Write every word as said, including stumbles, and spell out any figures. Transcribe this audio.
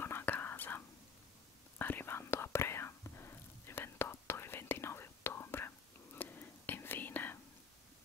A casa, arrivando a Prea il ventotto e il ventinove ottobre. E infine.